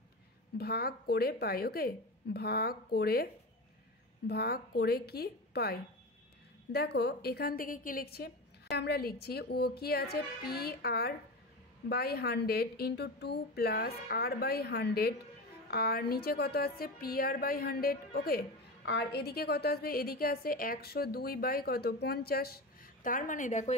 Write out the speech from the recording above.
ভাগ করে পাই। ওকে, ভাগ করে কি পাই? দেখো, এখান থেকে কি লিখছি আমরা? লিখছি ও কি আছে? P R by 100 into 2 plus R by 100। আর নিচে কত আসছে? P R by 100। Okay, আর এদিকে কত আসবে? এদিকে আসছে 102 বাই কত? 50। তার মানে দেখো।